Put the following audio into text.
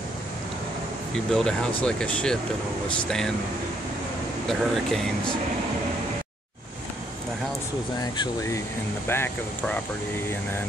You build a house like a ship, it'll withstand the hurricanes. The house was actually in the back of the property, and then